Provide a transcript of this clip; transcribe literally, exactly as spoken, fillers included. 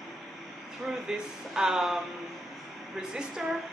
Through this um, resistor.